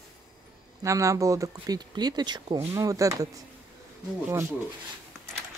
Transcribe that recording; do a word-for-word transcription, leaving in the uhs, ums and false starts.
Нам надо было докупить плиточку. Ну, вот этот. Вон. Ну, вот такой вот.